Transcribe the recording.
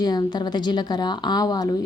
తర్వాత జీలకర్ర, ఆవాలు.